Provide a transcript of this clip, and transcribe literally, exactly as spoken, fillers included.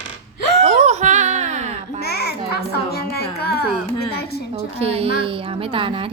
โอ้ห้าไป แม่ถ้าสองยังไงก็ สามสี่ห้า ไม่ได้เชน โอเคอ่าไม่ตานะ